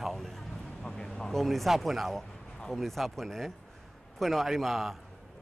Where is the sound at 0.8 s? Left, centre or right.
Centre.